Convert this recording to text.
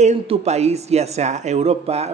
En tu país, ya sea Europa,